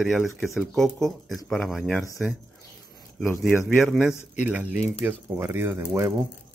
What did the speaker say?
Materiales que es el coco, es para bañarse los días viernes, y las limpias o barridas de huevo.